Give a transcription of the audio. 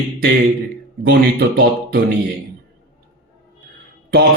গণিত তত্ত্ব নিয়ে। তখন।